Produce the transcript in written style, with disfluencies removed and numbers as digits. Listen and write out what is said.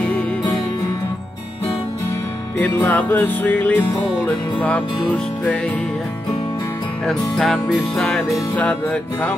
Did lovers really fall in love to stay and stand beside each other, come?